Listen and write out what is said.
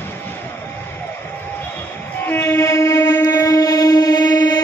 (no speech)